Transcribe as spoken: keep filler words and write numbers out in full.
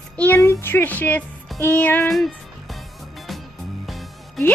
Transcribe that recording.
And nutritious and yeah.